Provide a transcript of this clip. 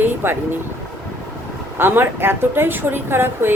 পারিনি। আমার এতটাই শরীর খারাপ হয়ে।